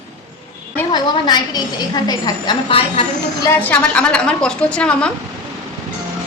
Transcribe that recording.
মনে হয় ও আমার নাইটির এই এখানটায় থাকবে, আমার পায়ে খাটের উপর তুলে আসছে। আমার আমার আমার কষ্ট হচ্ছে না মামা?